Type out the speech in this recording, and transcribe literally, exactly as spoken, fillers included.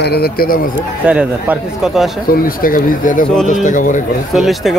চার হাজার টাকা দাম আছে। চার হাজার। পার পিস কত আসে? চল্লিশ টাকা পিস, এটা পঞ্চাশ টাকা পরে খরচ। চল্লিশ টাকা।